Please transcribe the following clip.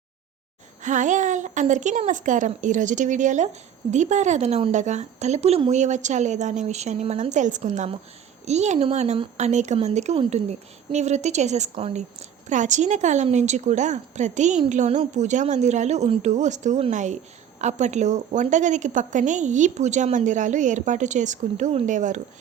Hi all, అందరికీ నమస్కారం. ఈరోజుటి వీడియోలో దీపారాధన ఉండగా తలుపులు మూయవచ్చా లేదా అనే విషయాన్ని మనం తెలుసుకుందాము. ఈ అనుమానం అనేక మందికి ఉంటుంది, నివృత్తి చేసేసుకోండి. ప్రాచీన కాలం నుంచి కూడా ప్రతి ఇంట్లోనూ పూజా మందిరాలు ఉంటూ వస్తూ ఉన్నాయి. అప్పట్లో వంటగదికి పక్కనే ఈ పూజా మందిరాలు ఏర్పాటు చేసుకుంటూ ఉండేవారు.